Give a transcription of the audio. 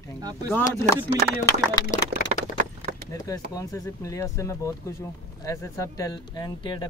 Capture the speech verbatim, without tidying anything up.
आपको स्पॉन्सरशिप मिली है, उसके बारे में? मेरे को स्पॉन्सरशिप मिली है, उससे मैं बहुत खुश हूँ। ऐसे सब टैलेंटेड।